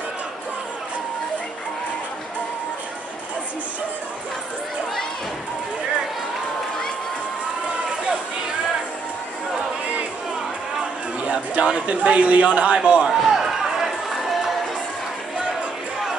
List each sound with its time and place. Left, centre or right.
10.8 s a sound: right
11.8 s a man's voice: right
13.0 s run: centre